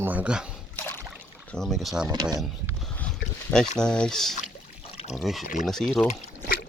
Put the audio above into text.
Umaga. Sana may kasama pa yan. Nice, nice. Okay, hindi na zero.